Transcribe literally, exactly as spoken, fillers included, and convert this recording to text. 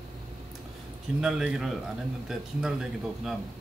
뒷날래기를 안 했는데 뒷날래기도 그냥.